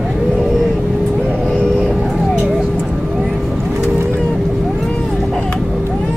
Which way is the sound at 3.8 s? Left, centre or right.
Right.